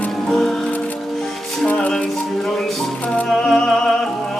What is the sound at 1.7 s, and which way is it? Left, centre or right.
Music, centre.